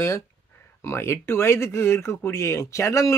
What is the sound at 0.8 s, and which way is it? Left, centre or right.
Speech, left.